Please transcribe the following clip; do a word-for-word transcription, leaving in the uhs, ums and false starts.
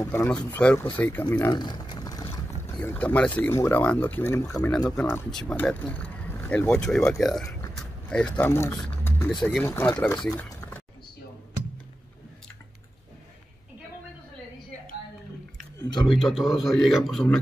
Comprarnos un suero para seguir caminando. Y ahorita más le seguimos grabando. Aquí venimos caminando con la pinche maleta. El bocho ahí va a quedar. Ahí estamos y le seguimos con la travesía. ¿En qué momento se le dice al Un saludito a todos. Ahí llegamos a una